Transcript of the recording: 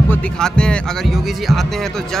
आपको दिखाते हैं, अगर योगी जी आते हैं तो।